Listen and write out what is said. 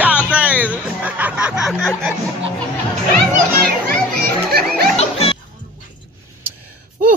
Y'all crazy. Woo.